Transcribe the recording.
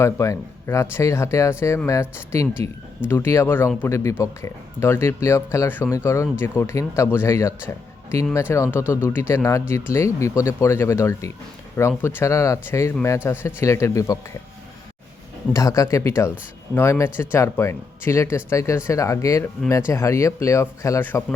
6 point. রাজশাহীর হাতে আছে ম্যাচ তিনটি, দুটি আবার রংপুরের বিপক্ষে। দলটির প্লে-অফ খেলার সমীকরণ যে কঠিন তা বোঝাই যাচ্ছে। তিন ম্যাচের অন্তত দুটিতে না জিতলেই বিপদে পড়ে যাবে দলটি। রংপুর ছাড়া রাজশাহীর ম্যাচ আছে সিলেটের বিপক্ষে। ঢাকা ক্যাপিটালস 9 ম্যাচে 4 পয়েন্ট। সিলেট স্ট্রাইকার্সের আগের ম্যাচে হারিয়ে প্লে-অফ খেলার স্বপ্ন।